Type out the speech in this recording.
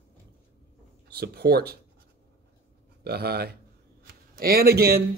Support the high. And again,